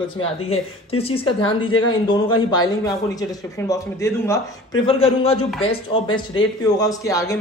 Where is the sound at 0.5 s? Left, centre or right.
Centre.